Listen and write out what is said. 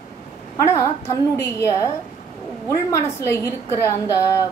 ஆனால் தன்னுடைய உள் மனசில் இருக்கிற அந்த